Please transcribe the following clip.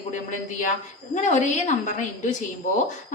കൂടി നമ്മൾ എന്ത് ചെയ്യുക? ഇങ്ങനെ ഒരേ നമ്പറിനെ ഇൻറ്റു ചെയ്യുമ്പോൾ.